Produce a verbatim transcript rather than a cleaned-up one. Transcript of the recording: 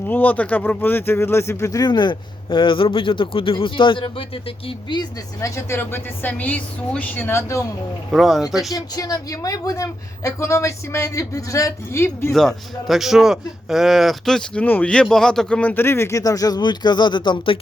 Була така пропозиція від Лесі Петрівни е, зробити отаку Такий дегустацію. Зробити такий бізнес і почати робити самі суші на дому. І Правильно, так таким чином і ми будемо економити сімейний бюджет, і бізнес. Да. Так що е, хтось, ну, є багато коментарів, які там зараз будуть казати, там такі.